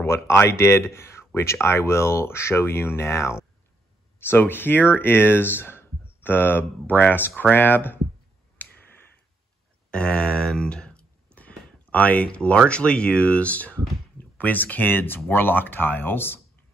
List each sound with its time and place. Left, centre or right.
0.0 s speech: left
4.2 s speech: left
8.6 s finger snapping: left
9.8 s speech: centre
11.3 s a sound: left
12.6 s speech: left